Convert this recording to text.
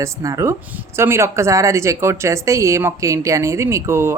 చేస్తున్నారు. సో మీరు ఒక్కసారి అది చెక్అవుట్ చేస్తే ఏ మొక్క ఏంటి అనేది మీకు.